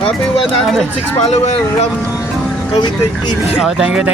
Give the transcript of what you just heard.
Happy 106 follower, Ram Kawit TV. Oh, thank you, thank.